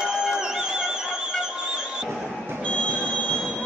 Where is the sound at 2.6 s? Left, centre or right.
Left.